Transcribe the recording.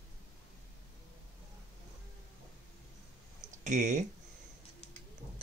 K.